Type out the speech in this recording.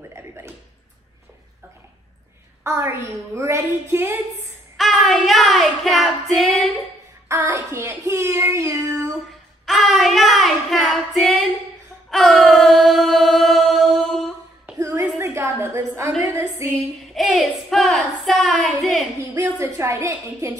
With everybody. Okay. Are you ready, kids? Aye, aye, Captain. I can't hear you. Aye, aye, Captain. Oh! Who is the god that lives under the sea? It's Poseidon. He wields a trident and can